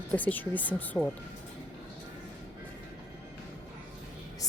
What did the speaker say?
1800.